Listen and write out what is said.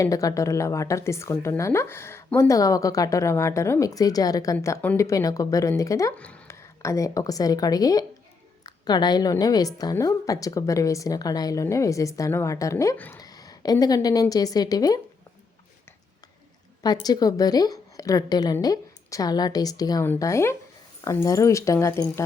2 కటోరల water తీసుకుంటున్నాను. ముందుగా ఒక కటోర వాటరు మిక్సీ జారుకంత ఉండిపోయిన కొబ్బరి ఉంది కదా, అదే ఒకసారి కడిగి కడాయిలోనే వేస్తాను. పచ్చి కొబ్బరి వేసిన కడాయిలోనే వేసేస్తాను వాటర్ని. ఎందుకంటే నేను చేసేటివి పచ్చి కొబ్బరి రొట్టెలండి, చాలా టేస్టీగా ఉంటాయి, అందరూ ఇష్టంగా తింటారు.